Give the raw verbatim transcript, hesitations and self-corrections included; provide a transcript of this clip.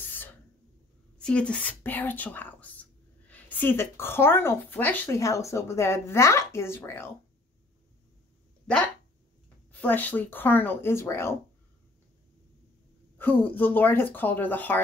See, it's a spiritual house. See, the carnal, fleshly house over there, that Israel, that fleshly, carnal Israel, who the Lord has called her the harlot.